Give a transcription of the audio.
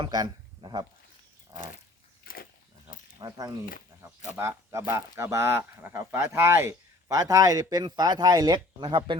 กันนะครับ นะครับ มาทางนี้นะครับกระบะกระบะกระบะนะครับฝาท้ายฝาท้ายนี่เป็นฝาท้ายเหล็กนะครับเป็น